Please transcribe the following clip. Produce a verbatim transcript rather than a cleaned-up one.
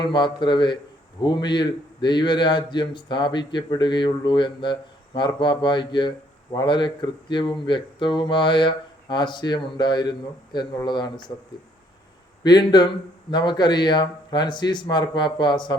മാത്രമേ ഭൂമിയിൽ ദൈവരാജ്യം സ്ഥാപിക്കപ്പെടുകയുള്ളൂ എന്ന് മാർപ്പാപ്പായ്ക്ക് വളരെ കൃത്യവും വ്യക്തവുമായ ആശയമുണ്ടായിരുന്നു എന്നുള്ളതാണ് സത്യം. വീണ്ടും നമുക്കറിയാം, ഫ്രാൻസിസ് മാർപ്പാപ്പ.